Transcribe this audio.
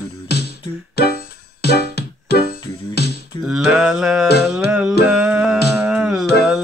La la la la la.